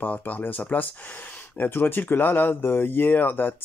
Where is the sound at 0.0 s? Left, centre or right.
Left.